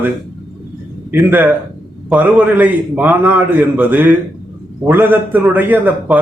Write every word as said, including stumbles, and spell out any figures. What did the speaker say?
இந்த பருவநிலை மாநாடு என்பது உலகத்தினுடைய அந்த.